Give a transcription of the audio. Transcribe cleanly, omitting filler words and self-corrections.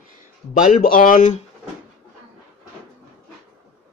Bulb on.